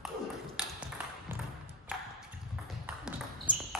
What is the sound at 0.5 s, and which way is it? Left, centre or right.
Ping, centre.